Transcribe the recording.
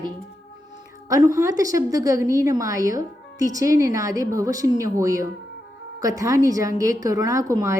अनुहात शब्द गगनी न माय, तिचे निनादे भवशून्य होय. कथा निजांगे करुणाकुमारी.